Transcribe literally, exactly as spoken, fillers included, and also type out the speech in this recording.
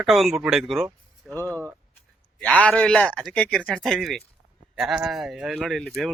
ಬಂದ್ಬಿಟ್ಬಿಡೈತ್ ಗುರು. ಓ, ಯಾರು ಇಲ್ಲ, ಅದಕ್ಕೆ ಕಿರ್ಚಾಡ್ತಾ ಇದೀವಿ. ಯಾ ನೋಡಿ ಇಲ್ಲಿ ಬೇವು.